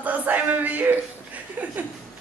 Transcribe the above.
Daar zijn we weer.